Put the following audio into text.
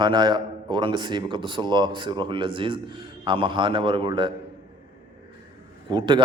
മഹാനായ ഔറംഗസീബ് ഖദ്ദസല്ലാഹു സിറഹുൽ അസീസ് ആ മഹാനവറുകളുടെ.